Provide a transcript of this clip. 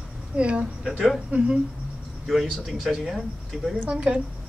Yeah. That do it? Mm-hmm. You want to use something besides your hand? Something bigger? I'm good.